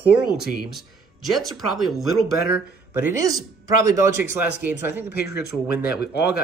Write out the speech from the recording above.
Horrible teams. Jets are probably a little better, but it is probably Belichick's last game, so I think the Patriots will win that. We all got